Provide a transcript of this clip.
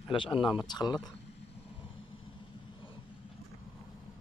علاش انها ما تخلط.